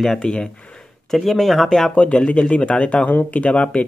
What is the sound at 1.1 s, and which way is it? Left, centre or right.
Speech, centre.